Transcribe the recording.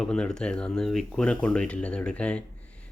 നിന്ന് എടുത്തായിരുന്നു. അന്ന് വിക്കൂനെ കൊണ്ടുപോയിട്ടില്ല അത് എടുക്കാൻ.